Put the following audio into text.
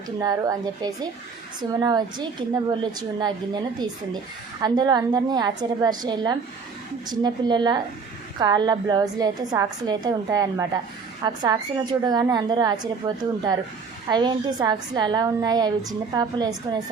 అని చెప్పేసి సుమన వచ్చి కింద బొర్లిచ్చి ఉన్న గిన్నెను తీస్తుంది. అందులో అందరినీ ఆశ్చర్యపరిచేలా చిన్నపిల్లల కాళ్ళ బ్లౌజులు అయితే సాక్స్లు అయితే ఉంటాయన్నమాట. ఆ సాక్స్లను చూడగానే అందరూ ఆశ్చర్యపోతూ ఉంటారు. అవేంటి సాక్స్లు అలా ఉన్నాయి, అవి చిన్న పాపలు వేసుకునే.